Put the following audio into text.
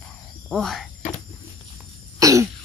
โอ้ย